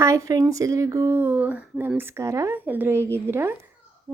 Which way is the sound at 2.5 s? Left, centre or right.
Right.